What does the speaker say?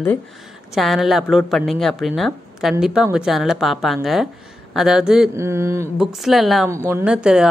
சேனலை அப்லோட் பண்ணிங்க அப்படின்னா கண்டிப்பாக உங்கள் சேனலை பார்ப்பாங்க. அதாவது புக்ஸில் எல்லாம் ஒன்று.